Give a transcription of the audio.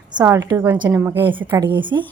Salt కొంచెం నిమ్మకాయ వేసి కడిగేసి.